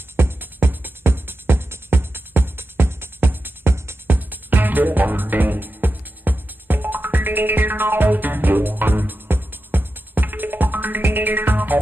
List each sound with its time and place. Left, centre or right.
0.2 s music: right